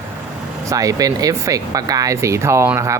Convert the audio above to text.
ใส่เป็นเอฟเฟกต์ประกายสีทองนะครับ